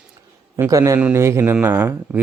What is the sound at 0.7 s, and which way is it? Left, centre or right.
Speech, right.